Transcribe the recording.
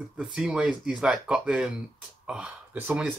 The scene where he's like got the oh, there's someone just.